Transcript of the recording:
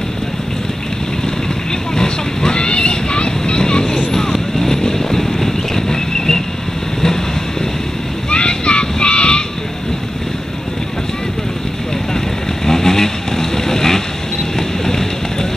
You want some?